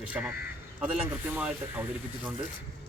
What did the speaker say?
വിഷമം, അതെല്ലാം കൃത്യമായിട്ട് അവതരിപ്പിച്ചിട്ടുണ്ട്.